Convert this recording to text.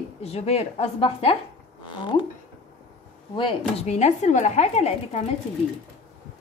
الجوبير أصبح سهل اهو، ومش بينسل ولا حاجة لأنك عملتي بيه.